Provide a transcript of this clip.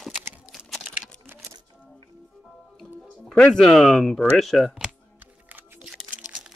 Prism, Berisha.